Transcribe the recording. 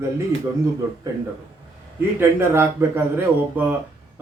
ಇದೊಂದು ದೊಡ್ಡ ಟೆಂಡರು. ಈ ಟೆಂಡರ್ ಹಾಕಬೇಕಾದ್ರೆ ಒಬ್ಬ